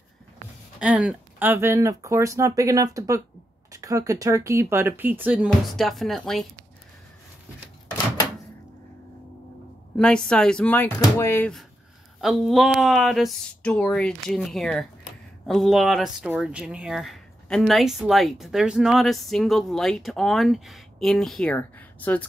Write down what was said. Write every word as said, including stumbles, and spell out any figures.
An oven, of course, not big enough to, book, to cook a turkey, but a pizza most definitely. Nice size microwave. A lot of storage in here. A lot of storage in here. A nice light. There's not a single light on in here. So it's